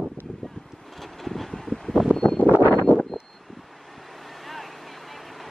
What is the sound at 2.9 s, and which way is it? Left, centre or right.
Vehicle, left.